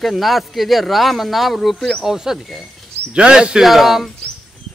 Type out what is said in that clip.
के नाश के लिए राम नाम रूपी औषध है। जय श्री राम।